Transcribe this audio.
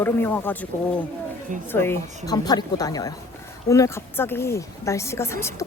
여름이 와가지고 저희 반팔 입고 다녀요. 오늘 갑자기 날씨가 30도.